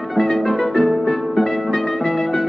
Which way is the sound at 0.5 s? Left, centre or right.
Centre.